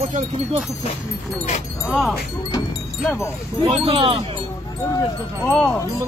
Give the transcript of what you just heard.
A, w lewo. O!